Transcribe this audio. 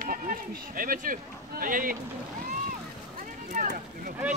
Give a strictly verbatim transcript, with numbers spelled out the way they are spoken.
Allez Mathieu, allez, allez.